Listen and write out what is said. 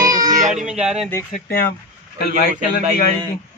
दूसरी गाड़ी में जा रहे हैं, देख सकते हैं आप। कल वाइट कलर की गाड़ी थी।